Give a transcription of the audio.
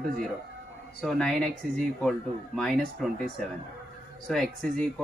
To 0. So 9x is equal to minus 27. So x is equal.